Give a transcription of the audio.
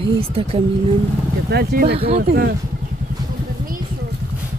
Ahí está caminando. ¿Qué tal, Chile? ¿Cómo estás? Con permiso.